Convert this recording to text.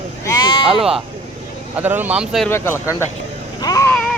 ಅಲ್ವಾ? ಅದರಲ್ಲಿ ಮಾಂಸ ಇರಬೇಕಲ್ಲ ಕಂಡ.